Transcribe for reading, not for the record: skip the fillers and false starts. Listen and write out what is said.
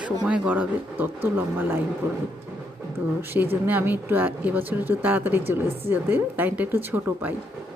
সময় গড়াবে তত লম্বা লাইন পড়বে। তো সেই জন্যে আমি একটু এবছর একটু তাড়াতাড়ি চলে এসেছি যাতে লাইনটা একটু ছোট পাই।